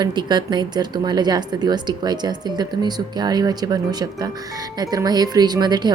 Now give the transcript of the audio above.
टिकत नाहीत. जर तुम्हाला जास्त दिवस टिकवायचे असतील तर तुम्ही सुक्या अळीवाचे बनवू शकता, नाहीतर मग हे फ्रीजमध्ये ठेवा.